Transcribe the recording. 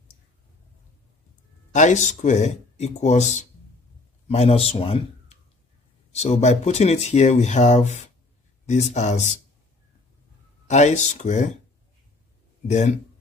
I square equals minus 1. So by putting it here, we have this as I square, then